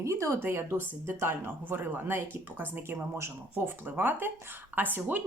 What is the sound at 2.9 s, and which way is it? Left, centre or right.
Speech, right.